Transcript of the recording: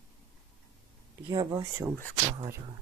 Я обо всем разговариваю.